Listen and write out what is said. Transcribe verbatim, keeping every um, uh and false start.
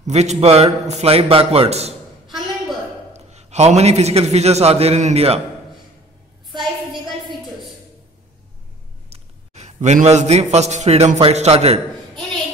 Which bird fly backwards? Hummingbird. How many physical features are there in India? Five physical features. When was the first freedom fight started? In.